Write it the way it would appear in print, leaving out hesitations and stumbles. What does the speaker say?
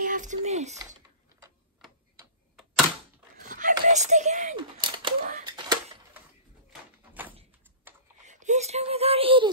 I have to miss. I missed again! What? This time I gotta hit it.